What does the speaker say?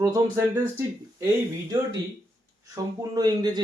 প্রথম সেন্টেন্সটি, এই ভিডিওটি সম্পূর্ণ ইংরেজি।